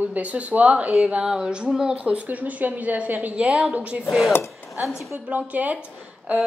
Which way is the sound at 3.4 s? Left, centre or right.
Centre.